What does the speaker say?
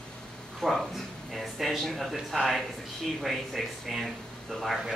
Quote, an extension of the tie is a key way to expand the light rail.